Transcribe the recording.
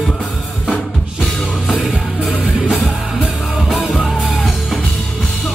Žiju cigaretu, když.